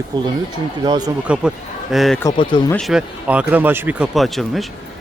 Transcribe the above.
Kullanıyor. Çünkü daha sonra bu kapı kapatılmış ve arkadan başka bir kapı açılmış.